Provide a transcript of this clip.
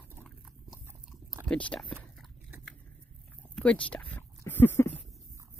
Good stuff. Good stuff.